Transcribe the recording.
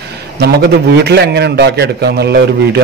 നമുക്കിത് വീട്ടിൽ എങ്ങനെ ഉണ്ടാക്കിയെടുക്കാം എന്നുള്ള ഒരു വീഡിയോ.